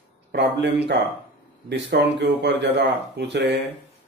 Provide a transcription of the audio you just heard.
Problem का discount के ऊपर ज़्यादा पूछ रहे हैं।